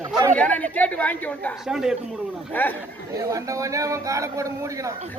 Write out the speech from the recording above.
ஏன்னா நீ கேட்டு வாங்கிக்க வந்துட்டான். ஸ்டாண்டை எடுத்து மூடுங்கண்ணா. வந்த உடனே அவன் காலை போட்டு மூடிக்கணும்.